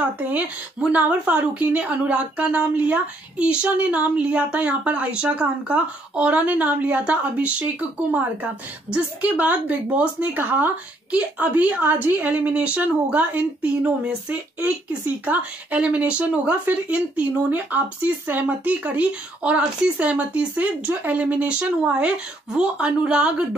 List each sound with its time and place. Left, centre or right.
0.0 s a woman's voice: right